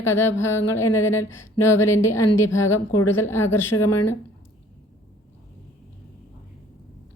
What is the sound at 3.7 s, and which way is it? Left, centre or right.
Speech, left.